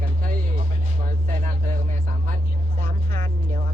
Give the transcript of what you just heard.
กันใช้ ใส่น้ำเธอกับแม่3,000 3,000เดี๋ยว